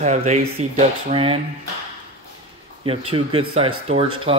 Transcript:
Have the AC ducts ran. You have two good sized storage closets.